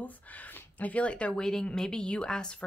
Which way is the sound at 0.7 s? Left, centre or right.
Left.